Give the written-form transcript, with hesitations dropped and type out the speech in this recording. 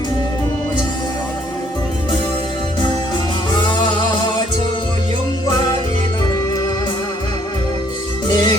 아, 저 영광의 나라.